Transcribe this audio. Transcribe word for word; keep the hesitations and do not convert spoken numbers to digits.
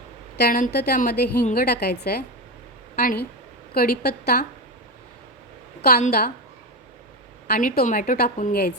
त्यानंतर त्यामध्ये हिंग टाकायचं आहे आणि कढीपत्ता, कांदा आणि टोमॅटो टाकून घ्यायचा.